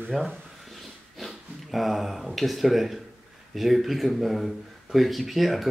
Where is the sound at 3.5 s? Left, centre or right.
Centre.